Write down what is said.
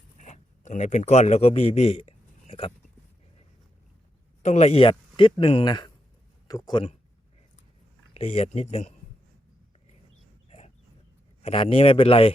ตรงไหนเป็นก้อนแล้วก็บี้บี้นะครับ ต้องละเอียดนิดนึงนะ ทุกคน ละเอียดนิดนึง ขนาดนี้ไม่เป็นไร